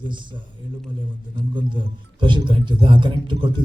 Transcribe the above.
This Yelumale ಒಂದು ನನಗೊಂದು special connect ಇದೆ. ಆ ಕನೆಕ್ಟ್ ಕೊಟ್ಟಿದ್ದು.